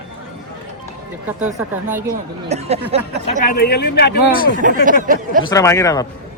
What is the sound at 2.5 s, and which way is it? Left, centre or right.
Speech, centre.